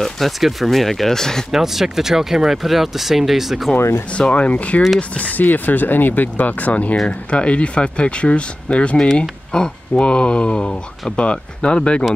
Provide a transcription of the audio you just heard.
That's good for me, I guess. Now let's check the trail camera. I put it out the same day as the corn. So I'm curious to see if there's any big bucks on here. Got 85 pictures. There's me. Oh, whoa, a buck. Not a big one.